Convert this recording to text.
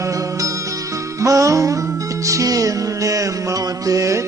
မောင်အချစ်နဲ့မောင်တဲ့။